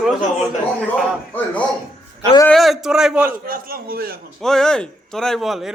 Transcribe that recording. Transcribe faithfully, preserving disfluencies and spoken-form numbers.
ওই ওই ওই তোরাই বল, ওই ওই তোরাই বল।